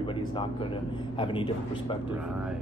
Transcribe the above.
Everybody's not going to have any different perspective. Right.